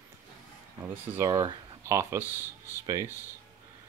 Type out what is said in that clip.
Now this is our office space.